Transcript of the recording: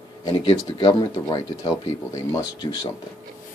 And it gives the government the right to tell people they must do something.